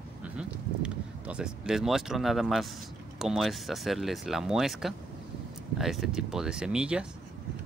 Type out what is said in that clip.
Entonces les muestro nada más cómo es hacerles la muesca a este tipo de semillas.